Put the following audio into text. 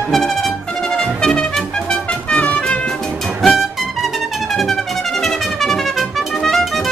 (no speech)